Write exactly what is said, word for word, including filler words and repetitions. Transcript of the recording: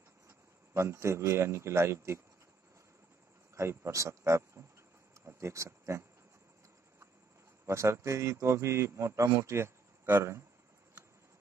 बनते हुए यानी कि लाइव दिखाई पड़ सकता है आपको, आप देख सकते हैं। बशर्ते ये तो अभी मोटा मोटी कर रहे हैं।